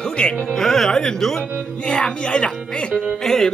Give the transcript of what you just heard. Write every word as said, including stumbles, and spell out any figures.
Who did? Hey, I didn't do it. Yeah, me either. Hey, hey.